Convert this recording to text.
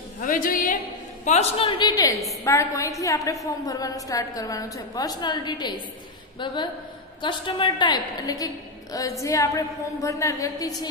હવે જોઈએ personal details. બાળકો, અહીંથી આપણે ફોર્મ ભરવાનું સ્ટાર્ટ કરવાનું છે. પર્સનલ ડિટેલ્સ, બરાબર? કસ્ટમર ટાઈપ એટલે કે જે આપણે ફોર્મ ભરનાર વ્યક્તિ છે.